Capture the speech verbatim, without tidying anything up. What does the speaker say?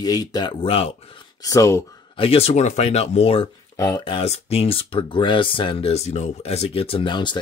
That route. So I guess we're gonna find out more uh, as things progress and as, you know, as it gets announced.